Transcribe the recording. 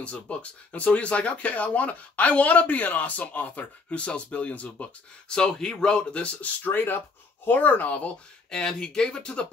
Of books. And so he's like, okay, I want to be an awesome author who sells billions of books. So he wrote this straight up horror novel, and he gave it to the